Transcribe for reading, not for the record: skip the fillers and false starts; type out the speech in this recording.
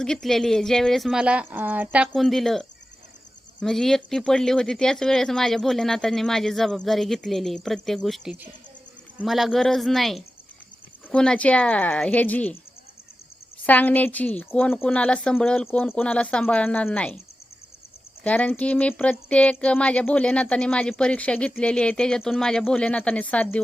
घेतलेली आहे. ज्यावेळेस मला टाकून दिलं, म्हणजे एकटी पडली होती, त्याच वेळेस माझ्या भोलेनाथांनी माझी जबाबदारी घेतलेली आहे प्रत्येक गोष्टीची. मला गरज नाही कुणाच्या ह्याची सांगण्याची, कोण कोणाला सांभाळल, कोण कोणाला सांभाळणार नाही. कारण की मी प्रत्येक माझ्या भोलेनाथाने माझी परीक्षा घेतलेली आहे, त्याच्यातून माझ्या भोलेनाथाने साथ देऊ.